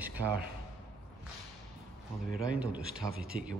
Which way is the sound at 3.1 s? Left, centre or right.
Right.